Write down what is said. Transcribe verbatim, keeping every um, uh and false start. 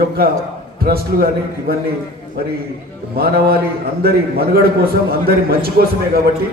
యొక్క ట్రస్ట్లు కానీ ఇవన్నీ మరి మానవాళి అందరి మనుగడ కోసం, అందరి మంచి కోసమే కాబట్టి.